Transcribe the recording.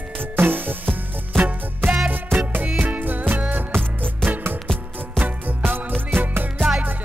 Black people, only the righteous.